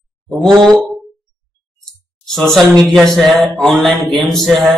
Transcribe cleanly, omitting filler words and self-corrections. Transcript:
वो social media से है, ऑनलाइन गेम से है।